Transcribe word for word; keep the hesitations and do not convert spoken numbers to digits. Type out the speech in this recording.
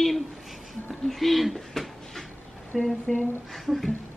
Same, same.